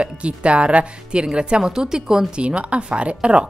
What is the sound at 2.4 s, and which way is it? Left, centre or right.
Speech, right.